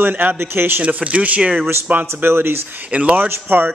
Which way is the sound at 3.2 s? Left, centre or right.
Right.